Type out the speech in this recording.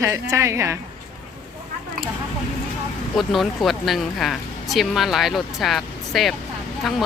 ใช่ค่ะ อุดหนุนขวดหนึ่งค่ะ ชิมมาหลายรสชาติแซ่บทั้งหมด